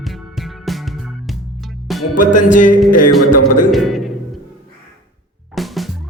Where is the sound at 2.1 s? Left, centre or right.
Left.